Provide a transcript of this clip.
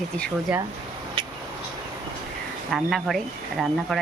এসেছি সোজা রান্নাঘরে, রান্না করা।